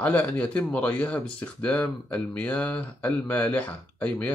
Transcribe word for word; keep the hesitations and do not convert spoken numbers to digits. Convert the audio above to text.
على أن يتم ريها باستخدام المياه المالحة، أي مياه.